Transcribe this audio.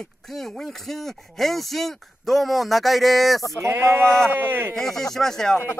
クイーンウィンクシン変身。どうも中井です。こんばんは。変身しましたよ。